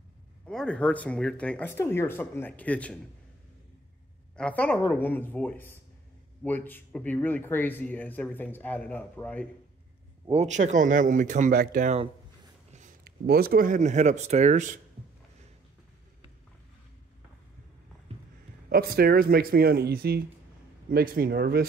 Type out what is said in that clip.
I've already heard some weird thing. I still hear something in that kitchen. And I thought I heard a woman's voice, which would be really crazy as everything's added up, right? We'll check on that when we come back down. Well, let's go ahead and head upstairs. Upstairs makes me uneasy, makes me nervous.